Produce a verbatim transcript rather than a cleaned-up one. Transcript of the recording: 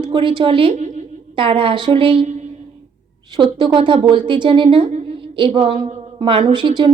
করে চলে, তারা আসলেই সত্য কথা বলতে জানে না এবং মানুষের জন্য।